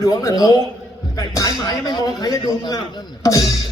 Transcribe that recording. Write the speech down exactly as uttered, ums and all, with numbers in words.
ดวงเลย โอ้โหไก่ขายหมายังไม่มองใครจะดูมึงอ่ะ